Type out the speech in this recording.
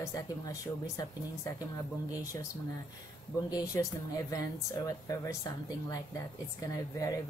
Sa aking mga showbiz happening, sa aking mga bonggacious na mga events or whatever, something like that. It's gonna be very,